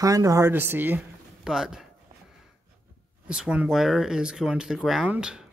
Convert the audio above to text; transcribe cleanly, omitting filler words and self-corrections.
Kind of hard to see, but this one wire is going to the ground.